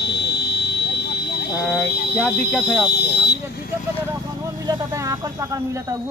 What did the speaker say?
क्या दिक्कत है आपको? हमनी के दिक्कत बा, राशन मिलता है, आकड़ पाकड़ मिलता।